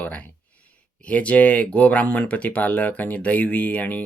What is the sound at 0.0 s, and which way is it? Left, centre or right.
Speech, left.